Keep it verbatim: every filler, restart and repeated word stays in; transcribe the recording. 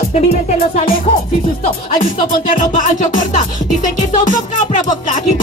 De mi mente los alejo. Sin susto, al gusto ponte ropa ancho corta. Dicen que soy poca provoca.